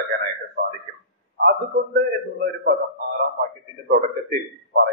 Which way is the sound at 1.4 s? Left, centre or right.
Right.